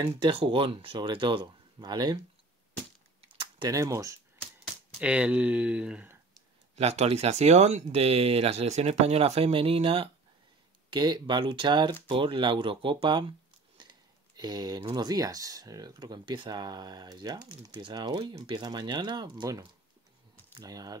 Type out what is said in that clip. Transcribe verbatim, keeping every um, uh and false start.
Gente jugón, sobre todo, ¿vale? Tenemos el, la actualización de la selección española femenina que va a luchar por la Eurocopa en unos días. Creo que empieza ya, empieza hoy, empieza mañana. Bueno,